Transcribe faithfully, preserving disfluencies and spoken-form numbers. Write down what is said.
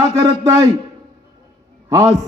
करत नाही? हा.